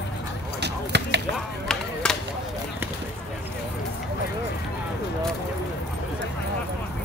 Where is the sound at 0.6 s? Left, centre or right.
Right.